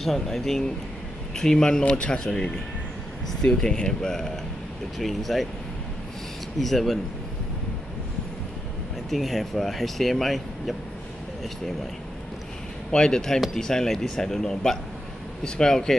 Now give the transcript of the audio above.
This one I think 3 months no charge already. Still can have battery inside. E7. I think have HDMI. Yep, HDMI. Why the time design like this, I don't know, but it's quite okay.